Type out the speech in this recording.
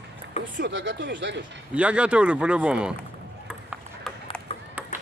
Ну все, ты готовишь, да, Леш? Я готовлю по-любому.